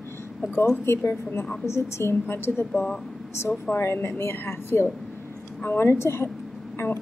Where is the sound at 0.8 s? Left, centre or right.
Left.